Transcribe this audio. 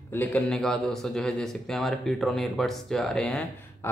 Click करने के बाद दोस्तों जो है देख सकते हैं हमारे पीट्रॉन ईयरबड्स जो आ रहे हैं।